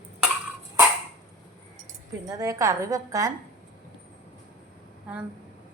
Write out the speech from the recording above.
പിന്നെ അതേ കറി വെക്കാൻ.